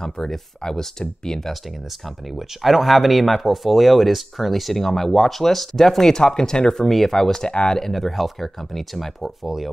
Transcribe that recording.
Comfort if I was to be investing in this company, which I don't have any in my portfolio. It is currently sitting on my watch list. Definitely a top contender for me if I was to add another healthcare company to my portfolio.